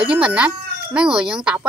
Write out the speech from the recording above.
Với mình á, mấy người dân tộc.